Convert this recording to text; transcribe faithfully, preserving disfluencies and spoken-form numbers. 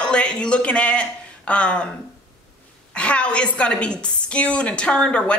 Outlet you're looking at, um, how it's gonna be skewed and turned or whatever.